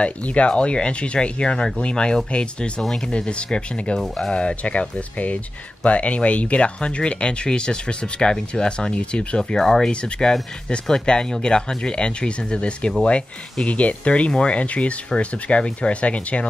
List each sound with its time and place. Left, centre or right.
0.0 s speech: left
9.4 s speech: centre
9.8 s speech: left